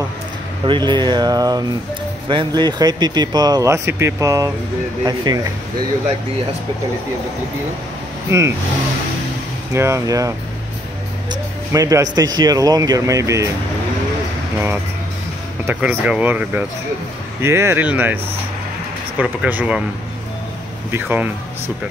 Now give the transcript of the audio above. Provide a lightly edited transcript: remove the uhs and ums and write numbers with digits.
Really friendly, happy people, laughy people. I think. Do you like the hospitality of the Filipino? Yeah. Maybe I stay here longer, maybe. Вот. Вот такой разговор, ребят. Yeah, really nice. Скоро покажу вам Бихон. Супер.